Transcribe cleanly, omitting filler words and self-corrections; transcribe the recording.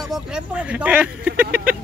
Mau krempel gitu.